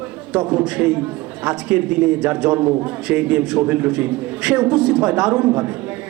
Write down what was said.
তখন সেই আজকের দিনে যার জন্ম সেই BM Sohel Rashid, সে উপস্থিত হয় দারুণভাবে।